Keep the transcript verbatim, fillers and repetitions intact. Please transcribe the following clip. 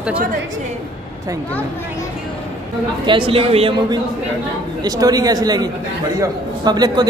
अच्छे। Thank you ma'am. कैसी लगी भैया मूवी? स्टोरी कैसी लगी? बढ़िया। पब्लिक को।